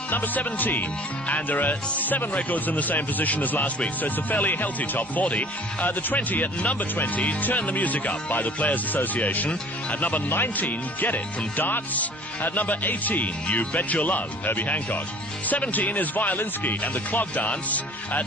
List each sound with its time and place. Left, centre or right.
0.1 s speech: left